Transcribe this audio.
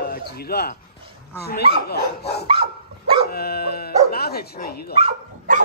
几个？吃没几个？拉开吃了一个。